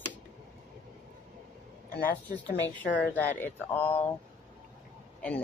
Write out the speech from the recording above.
And that's just to make sure that it's all in.